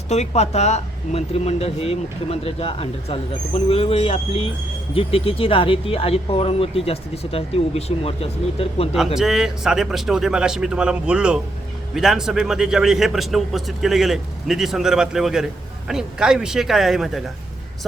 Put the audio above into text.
वास्तविक पाहता मंत्रिमंडळ हे मुख्यमंत्र्याच्या अंडर चाललं जातं, पण वेळोवेळी आपली जी टीकेची धार आहे ती अजित पवारांवरती जास्त दिसत आहे, ती ओबीसी मोर्चा असेल, इतर कोणत्याही आमचे साधे प्रश्न होते. मगाशी मी तुम्हाला बोललो, विधानसभेमध्ये ज्यावेळी हे प्रश्न उपस्थित केले गेले निधी संदर्भातले वगैरे, आणि काय विषय काय आहे माहिती आहे का?